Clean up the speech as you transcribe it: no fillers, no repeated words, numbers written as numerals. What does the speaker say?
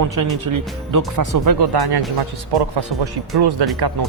Połączenie, czyli do kwasowego dania, gdzie macie sporo kwasowości plus delikatną